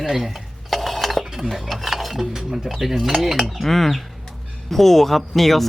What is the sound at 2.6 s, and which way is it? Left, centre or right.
Speech, centre.